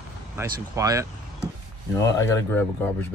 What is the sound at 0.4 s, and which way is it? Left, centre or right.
Speech, centre.